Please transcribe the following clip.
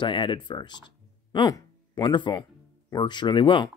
I added first. Oh, wonderful. Works really well.